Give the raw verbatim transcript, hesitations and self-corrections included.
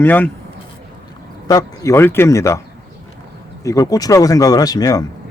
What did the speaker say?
딱 열 개입니다. 이걸 고추라고 생각을 하시면.